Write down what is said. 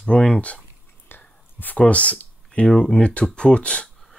Ruined. Of course, you need to put